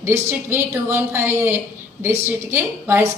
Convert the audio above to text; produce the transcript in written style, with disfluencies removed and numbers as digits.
District V215A డిస్ట్రిక్ట్కి vice.